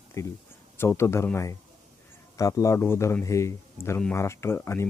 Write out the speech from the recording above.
चौथं धरण आहे. तातलाडोह धरण हे धरण महाराष्ट्र आणि.